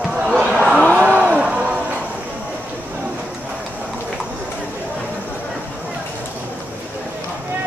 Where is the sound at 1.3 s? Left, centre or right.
Centre.